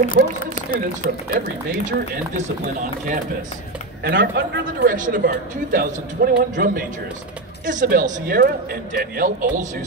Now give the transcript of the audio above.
Composed of students from every major and discipline on campus, and are under the direction of our 2021 drum majors, Isabel Sierra and Danielle Olszewski.